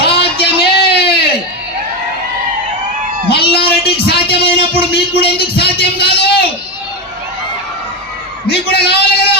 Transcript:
సాధ్యమే. మల్లారెడ్డికి సాధ్యమైనప్పుడు మీకు కూడా ఎందుకు సాధ్యం కాదు? మీకు కూడా కావాలి కదా.